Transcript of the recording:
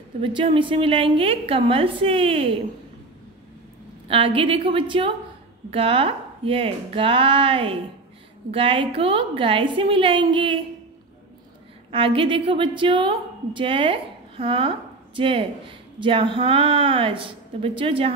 तो बच्चों हम इसे मिलाएंगे कमल से। आगे देखो बच्चों, गा ये गाय, गाय को गाय से मिलाएंगे। आगे देखो बच्चों, जय हाँ जय जहाज। तो बच्चों जहाज।